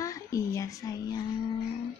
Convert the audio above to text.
Iya sayang.